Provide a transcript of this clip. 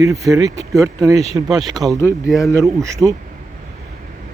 Bir ferik, 4 tane yeşilbaş kaldı. Diğerleri uçtu.